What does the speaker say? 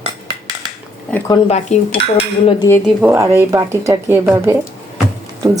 এখন বাকি উপকরণগুলো দিয়ে দিব। আর এই বাটিটাকে এভাবে একটু।